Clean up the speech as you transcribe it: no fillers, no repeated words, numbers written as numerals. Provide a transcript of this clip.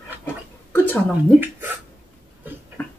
그렇지 않아, 언니?